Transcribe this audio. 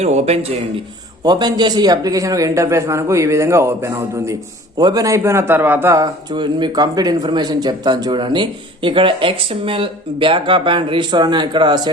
Open చేయండి. Open చేసి ఈ అప్లికేషన్ ఇంటర్ఫేస్ మనకు ఈ విధంగా ఓపెన్ అవుతుంది. ఓపెన్ అయిపోయిన తర్వాత మీకు కంప్లీట్ ఇన్ఫర్మేషన్ చెప్తాను చూడండి. ఇక్కడ XML backup and restore అనే ఇక్కడ.